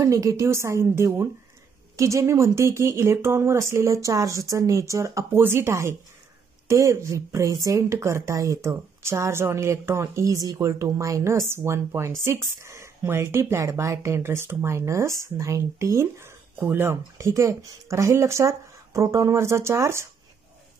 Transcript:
Negative sine देऊन की जे मी म्हणते की इलेक्ट्रॉनवर असलेल्या चार्जचं नेचर अपोजिट आहे, ते रिप्रेझेंट करता येतं. Charge on electron is equal to -1.6 multiplied by 10 raise to -19 coulomb. ठीक आहे, राहील लक्षात? प्रोटॉनवरचा चार्ज.